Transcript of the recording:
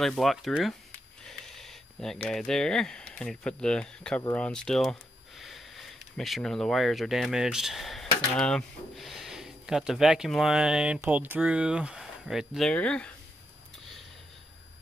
Block through. That guy there. I need to put the cover on still. Make sure none of the wires are damaged. Got the vacuum line pulled through right there.